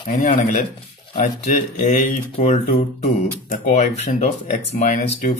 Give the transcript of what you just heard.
അങ്ങനെയാണെങ്കിൽ at a equal to 2, the coefficient of x minus 2.